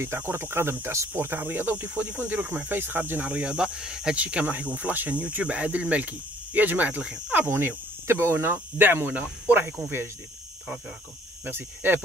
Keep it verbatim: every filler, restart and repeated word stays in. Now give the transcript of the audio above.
تاع كره القدم، تاع ال sport، تاع الرياضة، و des fois des fois نديرو لكم عفايس خارجين على الرياضة. هادشي كامل راح يكون في la chaîne YouTube عادل المالكي. يا جماعة الخير، abonnez، تبعونا، دعمونا، وراح يكون فيها جديد. تهلاو في روحكم، ميرسي.